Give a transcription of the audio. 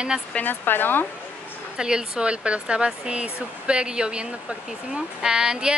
Apenas paró. Salió el sol, pero estaba así súper lloviendo fuertísimo. And yeah,